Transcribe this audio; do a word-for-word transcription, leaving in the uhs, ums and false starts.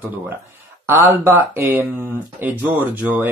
D'ora. Alba e, e Giorgio.